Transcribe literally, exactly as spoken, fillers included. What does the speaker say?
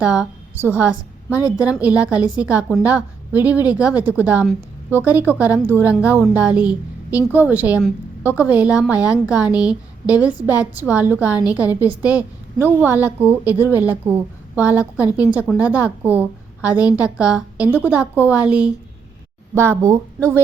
సుహాస్, మనిద్దరం ఇలా కలిసి కాకుండా విడివిడిగా వెతుకుదాం. ఒకరికొకరం దూరంగా ఉండాలి. ఇంకో విషయం, ఒకవేళ మయాంక్ గానీ డెవిల్స్ బ్యాచ్ వాళ్ళు కానీ కనిపిస్తే నువ్వు వాళ్లకు ఎదురు వెళ్ళకు. వాళ్లకు కనిపించకుండా దాక్కో. అదేంటక్కా, ఎందుకు దాక్కోవాలి? బాబూ, నువ్వేం.